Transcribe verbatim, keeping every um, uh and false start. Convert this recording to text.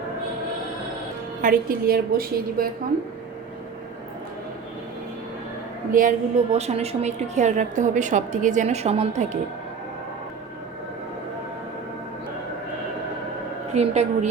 আরেকটি লেয়ার বসিয়ে দিব এখন। লেয়ারগুলো বসানোর সময় একটু খেয়াল রাখতে হবে সব দিকে যেন সমান থাকে। ক্রিমটা ঘুরিয়ে।